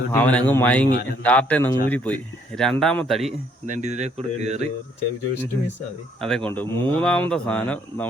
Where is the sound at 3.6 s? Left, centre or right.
Right.